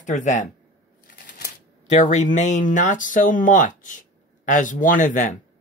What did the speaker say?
Them, there remained not so much as one of them.